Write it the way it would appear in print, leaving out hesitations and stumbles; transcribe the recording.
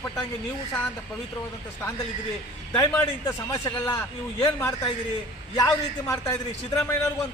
ಪಟ್ಟಂಗೆ ನೀವು ಸಹ ಅಂತ ಪವಿತ್ರವಾದಂಥ ಸ್ಥಾನದಲ್ಲಿದ್ದೀರಿ. ದಯಮಾಡಿ ಇಂಥ ಸಮಸ್ಯೆಗಳನ್ನ ನೀವು ಏನು ಮಾಡ್ತಾ ಇದ್ದೀರಿ, ಯಾವ ರೀತಿ ಮಾಡ್ತಾ ಇದ್ದೀರಿ? ಸಿದ್ದರಾಮಯ್ಯನವ್ರಿಗೂ ಒಂದು.